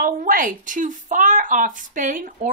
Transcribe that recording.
Away to far off Spain or